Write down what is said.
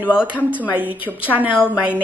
Welcome to my YouTube channel. My